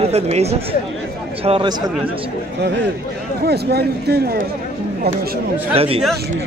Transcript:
هاد المعيزات شحال الرئيس هاد المعيزات؟ خويا 7 221. هذه.